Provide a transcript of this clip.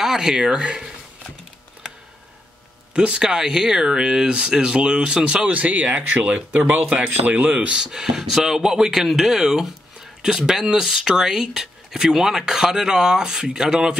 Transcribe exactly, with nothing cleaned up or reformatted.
Got here, this guy here is, is loose, and so is he actually. They're both actually loose. So what we can do, just bend this straight. If you want to cut it off, I don't know if